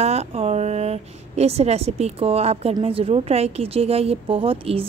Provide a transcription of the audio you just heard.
और इस रेसिपी को आप घर में ज़रूर ट्राई कीजिएगा, ये बहुत इजी।